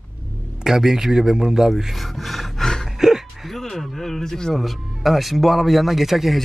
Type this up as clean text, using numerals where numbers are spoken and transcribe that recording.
Ya benimki biliyor, benim burnum daha büyük. Biliyorlar herhalde ya, öğrenecek işte. Olur. Ama şimdi bu araba yanından geçerken.